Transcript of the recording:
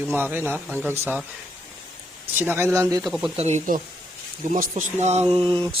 Yung makina hanggang sa sinakay na lang dito papunta rito. Gumastos ng